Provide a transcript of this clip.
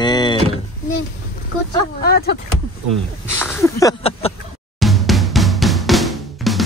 ね、こっちも。あ、ちょっと。うん。